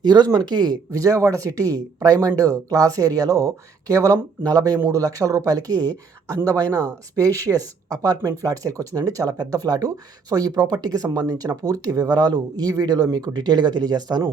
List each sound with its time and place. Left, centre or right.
0.0 s speech: right
0.9 s speech: right
8.2 s speech: right